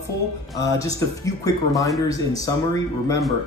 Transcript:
Just a few quick reminders in summary. Remember,